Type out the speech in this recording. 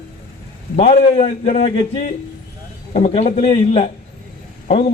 பாரதிய ஜனதா கட்சி நம்ம களத்திலேயே இல்லை. அவங்க.